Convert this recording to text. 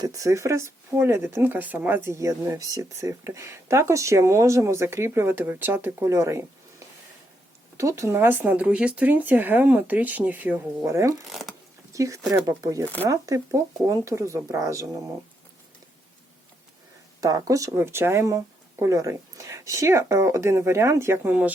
Цифри з поля, дитинка сама з'єднує всі цифри. Також ще можемо закріплювати, вивчати кольори. Тут у нас на другій сторінці геометричні фігури. Їх треба поєднати по контуру зображеному. Також вивчаємо кольори. Ще один варіант, як ми можемо.